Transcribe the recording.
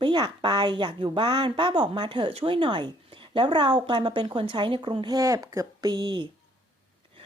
ไม่อยากไปอยากอยู่บ้าน ป้าบอกมาเถอะช่วยหน่อย แล้วเรากลายมาเป็นคนใช้ในกรุงเทพเกือบปี